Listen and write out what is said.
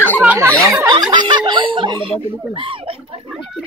Emang udah baca di sana.